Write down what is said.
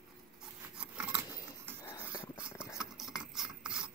Come on.